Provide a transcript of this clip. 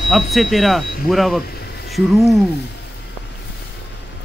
अब से तेरा बुरा वक्त शुरू।